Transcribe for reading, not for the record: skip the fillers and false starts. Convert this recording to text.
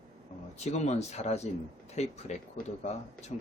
지금은 사라진 테이프 레코더가